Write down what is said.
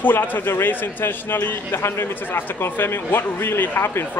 Pull out of the race intentionally, the 100 meters, after confirming what really happened.